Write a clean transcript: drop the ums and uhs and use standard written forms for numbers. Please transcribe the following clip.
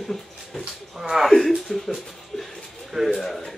Ah. Yeah.